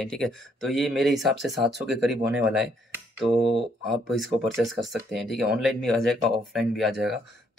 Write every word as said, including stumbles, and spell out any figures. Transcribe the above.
ठीक है। तो ये मेरे हिसाब से सात सौ के करीब होने वाला है, तो आप इसको परचेस कर सकते हैं, ठीक है। ऑनलाइन भी आ जाएगा, ऑफलाइन भी आ जाएगा।